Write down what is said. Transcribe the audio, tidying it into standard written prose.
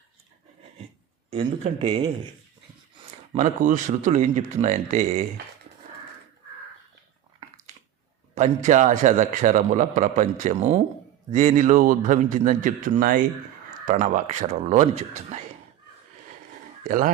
ఎందుకంటే మనకు శృతులు ఏం చెప్తున్నాయంటే, పంచాశదక్షరముల ప్రపంచము దేనిలో ఉద్భవించిందని చెప్తున్నాయి? ప్రణవాక్షరంలో అని చెప్తున్నాయి. ఎలా?